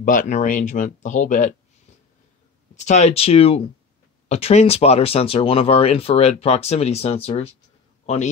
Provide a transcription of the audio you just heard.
Button arrangement, the whole bit. It's tied to a Trainspotter sensor, one of our infrared proximity sensors, on